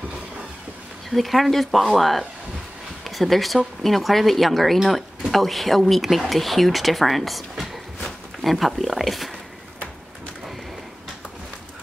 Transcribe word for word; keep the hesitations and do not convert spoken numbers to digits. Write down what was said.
So they kind of just ball up. Like I said, they're still, you know, quite a bit younger. You know, oh, a week makes a huge difference in puppy life.